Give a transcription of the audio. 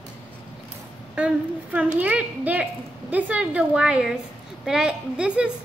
From here, these are the wires, but this is